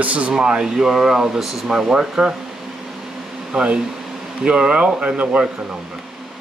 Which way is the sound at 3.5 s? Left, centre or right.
Right.